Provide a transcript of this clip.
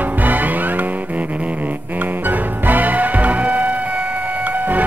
(no speech)